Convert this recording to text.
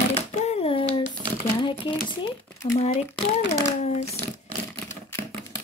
Colours. क्या है kids ये? हमारे कलर्स।